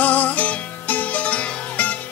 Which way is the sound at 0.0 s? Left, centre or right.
Left.